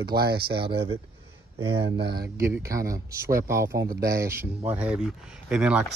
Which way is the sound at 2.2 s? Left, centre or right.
Centre.